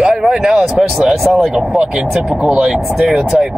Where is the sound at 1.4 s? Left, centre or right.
Centre.